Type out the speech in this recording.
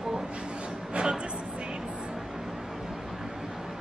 So this is it.